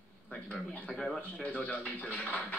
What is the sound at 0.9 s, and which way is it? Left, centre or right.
Speech, centre.